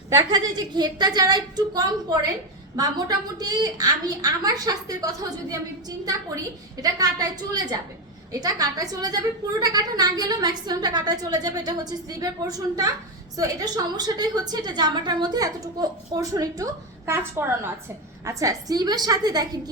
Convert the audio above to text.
দেখা যায় যে ঘেরটা যারা একটু কম পড়েন বা মোটামুটি আমি আমার স্বাস্থ্যের কথাও যদি আমি চিন্তা করি, এটা কাটায় চলে যাবে, এটা কাটায় চলে যাবে, পুরোটা কাটা না গেলেও ম্যাক্সিমামটা কাটায় চলে যাবে। এটা হচ্ছে স্লিভের পোর্শনটা। সো এটা সমস্যাটাই হচ্ছে এটা জামাটার মধ্যে এতটুকু পোর্শন একটু কাজ করানো আছে। আচ্ছা, স্লিভের সাথে দেখেন কি।